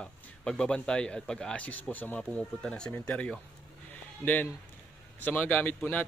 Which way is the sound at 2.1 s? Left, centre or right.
Centre.